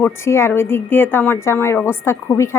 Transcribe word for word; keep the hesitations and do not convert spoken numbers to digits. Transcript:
করছি। আর ওই দিক দিয়ে তো আমার জামাইয়ের অবস্থা খুবই খারাপ।